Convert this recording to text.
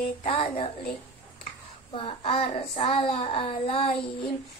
Tadlil wa arsala alaihim.